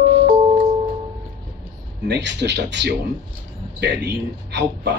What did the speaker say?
Nächste Station, Berlin Hauptbahnhof.